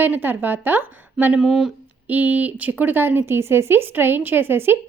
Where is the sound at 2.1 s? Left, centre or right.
Right.